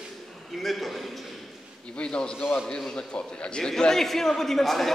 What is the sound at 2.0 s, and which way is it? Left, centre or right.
Speech, left.